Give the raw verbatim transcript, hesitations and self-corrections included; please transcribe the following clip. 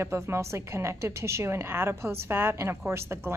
Of mostly connective tissue and adipose fat, and of course the gland.